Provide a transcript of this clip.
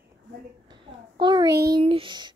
Orange.